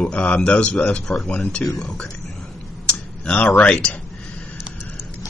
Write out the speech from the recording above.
That was part 1 and 2. Okay. All right.